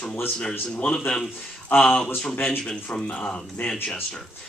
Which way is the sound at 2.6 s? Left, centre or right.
Centre.